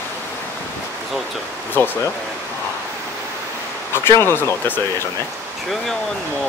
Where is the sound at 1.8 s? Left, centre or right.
Left.